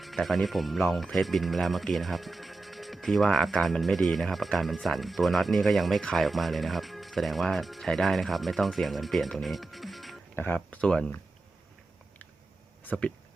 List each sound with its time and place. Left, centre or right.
0.0 s speech: centre
9.4 s music: centre
10.3 s speech: left
10.8 s speech: centre
12.8 s speech: left